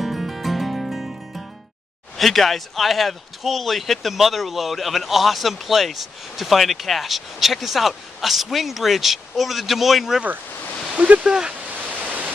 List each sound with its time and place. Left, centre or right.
0.0 s music: centre
2.1 s a man's voice: centre
11.0 s speech: right
11.6 s a sound: right